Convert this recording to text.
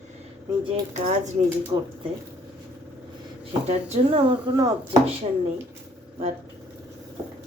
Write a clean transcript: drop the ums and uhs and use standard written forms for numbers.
নিজের কাজ নিজে করতে, সেটার জন্য আমার কোনো অবজেকশন নেই, বাট।